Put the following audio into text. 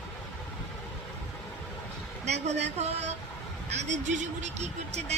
দেখো দেখো আমাদের জুজু বুড়ি কি করছে।